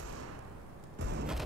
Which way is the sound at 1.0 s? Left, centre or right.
Right.